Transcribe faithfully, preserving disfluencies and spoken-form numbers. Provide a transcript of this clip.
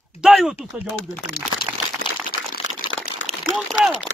دایو تو جواب درکوي. دلته.